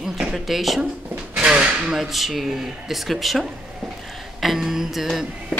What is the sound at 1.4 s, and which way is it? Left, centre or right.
Drawer open or close, centre.